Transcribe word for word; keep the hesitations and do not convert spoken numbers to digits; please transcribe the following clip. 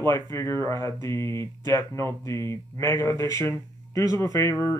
Light figure. I had the Death Note, the Mega Edition. Do yourself a favor.